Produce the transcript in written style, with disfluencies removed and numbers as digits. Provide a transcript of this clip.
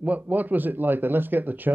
What was it like then? Let's get the